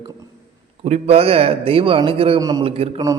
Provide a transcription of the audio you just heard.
குறிப்பாக தெய்வ அனுகிரகம் நம்மளுக்கு இருக்கணும்.